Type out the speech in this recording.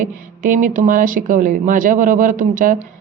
ते मी तुम्हाला शिकवले. माझ्याबरोबर तुमच्या.